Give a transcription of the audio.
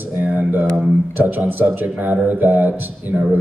And touch on subject matter that, you know, really.